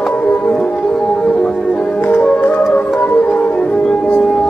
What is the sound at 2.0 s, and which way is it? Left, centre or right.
Music, left.